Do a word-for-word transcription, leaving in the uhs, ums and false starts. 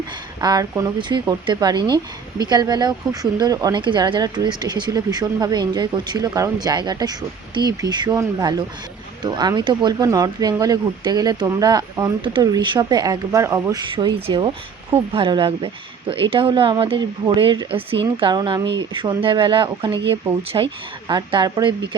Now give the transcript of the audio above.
আর কোনো কিছুই করতে পারিনি। বিকালবেলাও খুব সুন্দর, অনেকে যারা যারা ট্যুরিস্ট এসেছিলো ভীষণভাবে এনজয় করছিল, কারণ জায়গাটা সত্যিই ভীষণ ভালো। তো আমি তো বলবো নর্থ বেঙ্গলে ঘুরতে গেলে তোমরা অন্তত রিশপে একবার অবশ্যই যেও, খুব ভালো লাগবে। তো এটা হলো আমাদের ভোরের সিন, কারণ আমি সন্ধ্যাবেলা ওখানে গিয়ে পৌঁছাই আর তারপরে বিকাল।